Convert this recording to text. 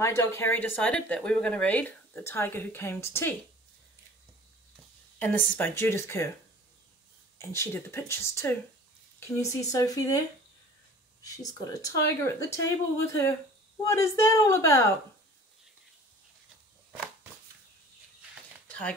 My dog Harry decided that we were going to read The Tiger Who Came to Tea. And this is by Judith Kerr. And she did the pictures too. Can you see Sophie there? She's got a tiger at the table with her. What is that all about? Tiger.